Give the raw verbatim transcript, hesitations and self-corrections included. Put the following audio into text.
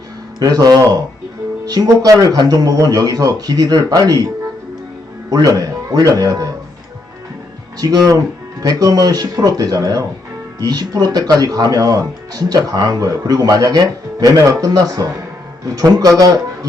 그래서 신고가를 간 종목은 여기서 길이를 빨리 올려내요. 올려내야 돼요. 지금 백금은 십 퍼센트대잖아요. 이십 퍼센트대까지 가면 진짜 강한 거예요. 그리고 만약에 매매가 끝났어. 종가가